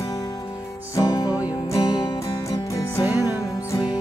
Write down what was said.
Salt for your meat and cinnamon sweet.